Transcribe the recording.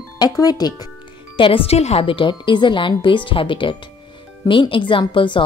Aquatic. Terrestrial habitat is a land-based habitat. Main examples